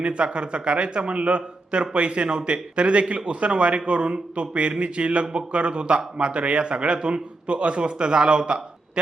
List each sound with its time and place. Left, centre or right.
0.0 s speech: right